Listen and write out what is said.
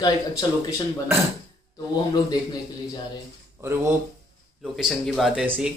का एक अच्छा लोकेशन बना है, तो वो हम लोग देखने के लिए जा रहे हैं। और वो लोकेशन की बात ऐसी।